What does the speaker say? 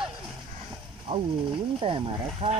ಅವು ಉಂಟೆ ಮಾರ.